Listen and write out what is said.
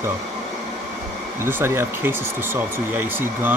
It looks like they have cases to solve too. Yeah, you see guns.